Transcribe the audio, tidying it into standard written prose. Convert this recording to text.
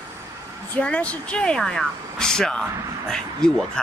原来是这样呀。是啊，哎，依我看。